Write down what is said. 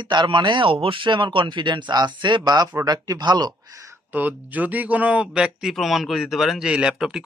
তার মানে অবশ্যই আমার কনফিডেন্স আছে বা প্রোডাক্টটি ভালো। তো যদি কোনো ব্যক্তি প্রমাণ করে দিতে পারেন যে এই ল্যাপটপটি